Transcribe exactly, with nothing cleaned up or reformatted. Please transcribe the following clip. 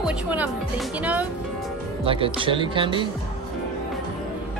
Which one I'm thinking of? Like a chili candy?